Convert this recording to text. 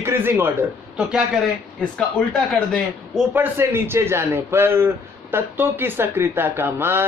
Decreasing order. तो क्या करें, इसका उल्टा कर दें, ऊपर से नीचे जाने पर तत्वों की सक्रियता का मान।